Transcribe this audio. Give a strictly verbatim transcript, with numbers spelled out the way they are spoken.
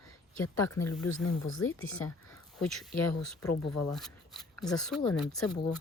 Я так не люблю з ним возитися, хоч я його спробувала засоленим, це було.